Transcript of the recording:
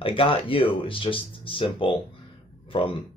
I got you is just simple from